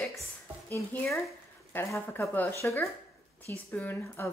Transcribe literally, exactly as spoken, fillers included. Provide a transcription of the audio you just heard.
In here, got a half a cup of sugar, teaspoon of